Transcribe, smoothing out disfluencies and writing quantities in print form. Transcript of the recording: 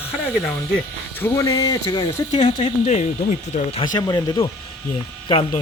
환하게 나오는데 저번에 제가 세팅을 살짝 했는데 너무 이쁘더라고요. 다시 한번 했는데도 예, 감동.